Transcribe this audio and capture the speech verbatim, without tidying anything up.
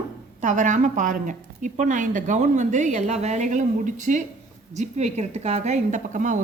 தவறாமல் பாருங்கள். இப்போ நான் இந்த கவுன் வந்து எல்லா வேலைகளும் முடித்து ஜிப் வைக்கிறதுக்காக இந்த பக்கமாக.